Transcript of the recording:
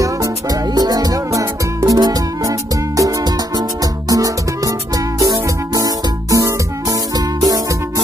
Para Hilda y Norma.